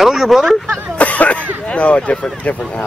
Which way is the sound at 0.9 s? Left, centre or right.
Left.